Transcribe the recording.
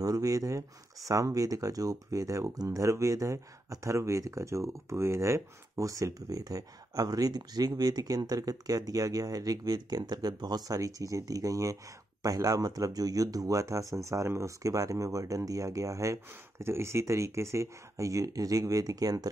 धनुर्वेद है। सामवेद का जो उपवेद है वो गंधर्ववेद है। अथर्ववेद का जो उपवेद है वो शिल्पवेद है। अब ऋग्वेद के अंतर्गत क्या दिया गया है? ऋग्वेद के अंतर्गत बहुत सारी चीज़ें दी गई हैं। पहला मतलब जो युद्ध हुआ था संसार में उसके बारे में वर्णन दिया गया है। तो इसी तरीके से ऋग्वेद के अंतर्गत।